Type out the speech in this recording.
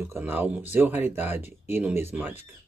No canal Museu Raridade e Numismática.